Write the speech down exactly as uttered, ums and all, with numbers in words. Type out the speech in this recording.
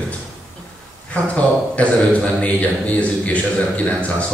Hát ha ezerötvennégyet nézzük és ezerkilencszázharmincnyolcat,